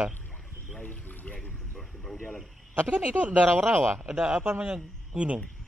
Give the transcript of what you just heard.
Sebelah itu dia di seberang jalan. Tapi kan itu ada rawa-rawa, ada apa namanya gunung.